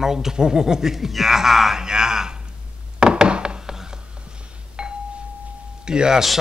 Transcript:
Nya nya. Tiasa.